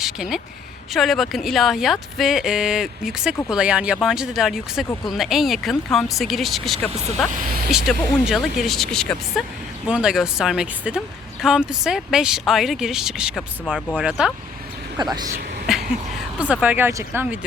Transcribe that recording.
Bileşkenin. Şöyle bakın, ilahiyat ve yüksekokula, yani yabancı diller yüksekokulu'na en yakın kampüse giriş çıkış kapısı da işte bu Uncalı giriş çıkış kapısı. Bunu da göstermek istedim. Kampüse 5 ayrı giriş çıkış kapısı var bu arada. Bu kadar. Bu sefer gerçekten video.